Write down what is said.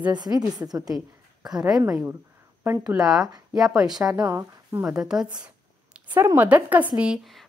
तेजस्वी दिसत होते. खरंय मयूर, पण तुला या पैशानं मदतच. सर, मदत कसली?